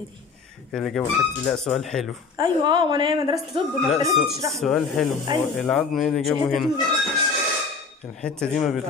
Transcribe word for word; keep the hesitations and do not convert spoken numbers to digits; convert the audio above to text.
إيه اللي جابه الحتة؟ لا، سؤال حلو. أيوه، آه، وأنا إيه مدرسه طب؟ ما انت لازم لا، سو- تشرح لي. سؤال حلو. هو أيوة. العظم إيه اللي جابه هنا؟ الحتة دي ما بتروحش. الحتة دي ما.